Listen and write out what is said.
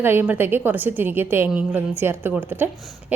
കഴിയുമ്പോഴത്തേക്ക് കുറച്ച് തിരികെ തേങ്ങയും കൂടെ ഒന്ന് ചേർത്ത് കൊടുത്തിട്ട്.